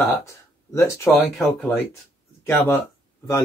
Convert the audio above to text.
That, let's try and calculate gamma value.